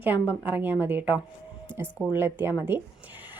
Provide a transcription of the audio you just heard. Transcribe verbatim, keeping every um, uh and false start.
ആകുമ്പം ഇറങ്ങിയാൽ മതി കേട്ടോ, സ്കൂളിലെത്തിയാൽ മതി.